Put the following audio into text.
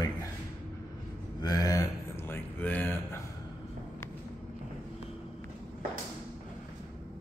Like that and like that.